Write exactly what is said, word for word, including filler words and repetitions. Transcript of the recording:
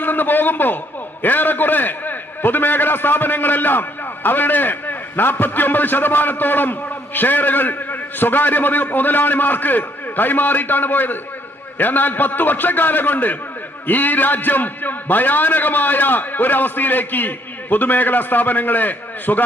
നിന്ന് പോകുമ്പോ ഏറെക്കുറെ പൊതുമേഖലാ സ്ഥാപനങ്ങളെല്ലാം അവരുടെ നാൽപ്പത്തിയൊമ്പത് ശതമാനത്തോളം ഷെയറുകൾ സ്വകാര്യ മുത- മുതലാളിമാർക്ക് കൈമാറിയിട്ടാണ് പോയത്. എന്നാൽ പത്ത് വർഷക്കാലം കൊണ്ട് ഈ രാജ്യം ഭയാനകമായ ഒരവസ്ഥയിലേക്ക് പൊതുമേഖലാ സ്ഥാപനങ്ങളെ സ്വകാര്യ.